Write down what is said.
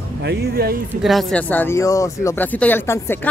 Ahí de ahí sí. Gracias a Dios. Los bracitos ya le están secando.